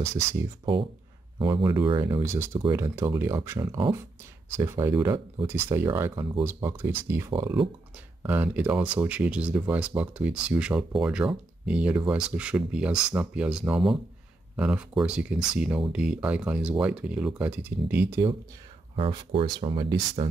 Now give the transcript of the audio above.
Just to save power. And what I'm going to do right now is just to go ahead and toggle the option off. So if I do that, notice that your icon goes back to its default look, and it also changes the device back to its usual power draw, meaning your device should be as snappy as normal. And of course, you can see now the icon is white when you look at it in detail, or of course from a distance.